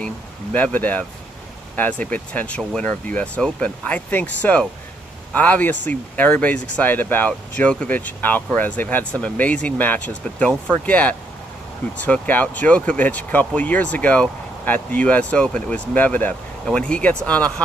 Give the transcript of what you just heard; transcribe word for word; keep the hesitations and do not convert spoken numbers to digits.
Medvedev as a potential winner of the U S Open? I think so. Obviously, everybody's excited about Djokovic, Alcaraz. They've had some amazing matches, but don't forget who took out Djokovic a couple years ago at the U S Open. It was Medvedev. And when he gets on a